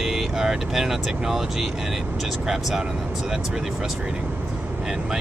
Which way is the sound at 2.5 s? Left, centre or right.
Centre.